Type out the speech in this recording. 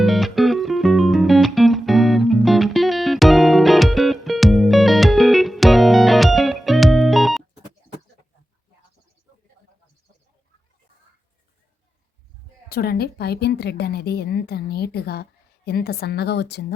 చూడండి, piping thread అనేది ఎంత నీట్గా ఎంత సన్నగా వచ్చిందో.